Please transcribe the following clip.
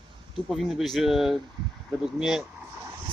Tu powinny być według mnie.